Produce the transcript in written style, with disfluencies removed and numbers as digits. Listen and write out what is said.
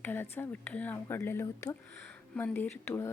विठ्ठलाचं विठ्ठल नाव काढलेलं होतं. मंदिर, तुळस.